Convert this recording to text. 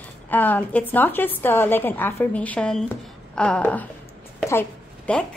It's not just like an affirmation type deck.